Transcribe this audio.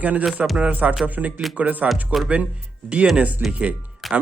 এখানে জাস্ট আপনারা সার্চ অপশনে ক্লিক করে সার্চ করবেন ডিএনএস লিখে।